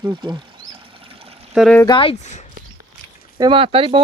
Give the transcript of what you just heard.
तर गाईज, हे म्हातारी.